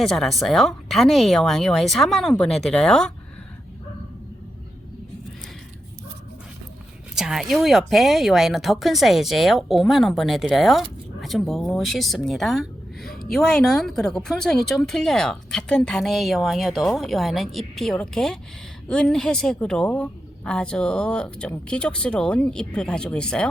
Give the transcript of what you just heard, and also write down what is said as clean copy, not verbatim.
자랐어요. 단해의 여왕 요 아이 4만원 보내드려요. 자, 요 옆에 요 아이는 더 큰 사이즈예요. 5만원 보내드려요. 아주 멋있습니다. 이 아이는 그리고 품성이 좀 틀려요. 같은 단해의 여왕이어도 이 아이는 잎이 이렇게 은회색으로 아주 좀 귀족스러운 잎을 가지고 있어요.